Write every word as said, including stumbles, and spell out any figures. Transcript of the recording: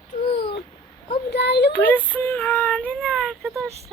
Burasının hali ne arkadaşlar?